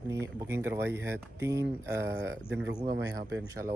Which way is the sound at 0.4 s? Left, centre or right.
Centre.